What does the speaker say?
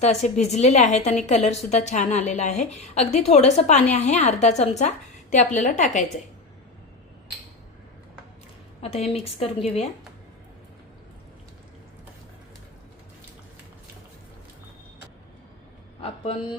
असे भिजलेले आहेत आणि कलरसुद्धा छान आलेला आहे. अगदी थोडंसं पाणी आहे, अर्धा चमचा, ते आपल्याला टाकायचं आहे. आता हे मिक्स करून घेऊया. आपण.